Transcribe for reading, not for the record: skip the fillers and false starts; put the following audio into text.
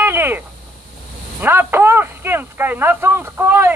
На Пушкинской, на Сумской.